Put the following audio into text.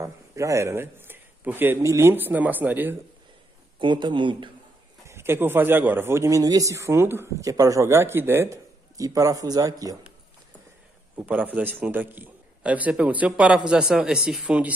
Já era, né? Porque milímetros na marcenaria conta muito. O que é que eu vou fazer agora? Vou diminuir esse fundo, que é para jogar aqui dentro, e parafusar aqui, ó. Vou parafusar esse fundo aqui. Aí você pergunta, se eu parafusar esse fundo de